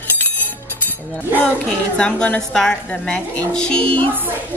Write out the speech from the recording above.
Okay, so I'm gonna start the mac and cheese.